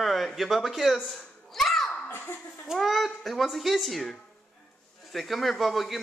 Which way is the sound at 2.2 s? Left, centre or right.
Left.